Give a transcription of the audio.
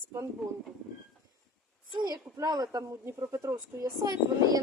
Спанбонду. Це я купляла там у Дніпропетровську є сайт, вони є.